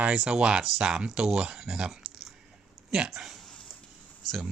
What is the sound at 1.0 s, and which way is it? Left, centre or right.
Speech, right.